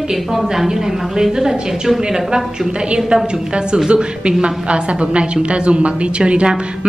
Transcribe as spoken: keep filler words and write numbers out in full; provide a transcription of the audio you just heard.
Cái form dáng như này mặc lên rất là trẻ trung nên là các bác chúng ta yên tâm chúng ta sử dụng. Mình mặc uh, sản phẩm này chúng ta dùng mặc đi chơi đi làm.